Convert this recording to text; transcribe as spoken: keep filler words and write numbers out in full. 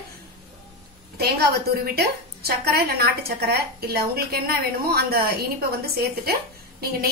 தேங்காவை துருவிட்டு சர்க்கரை இல்ல நாட்டு சர்க்கரை இல்ல உங்களுக்கு என்ன வேணுமோ அந்த இனிப்பை வந்து சேர்த்துட்டு நீங்க நெய்.